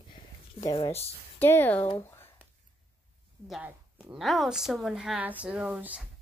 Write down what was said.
There is still that now someone has those.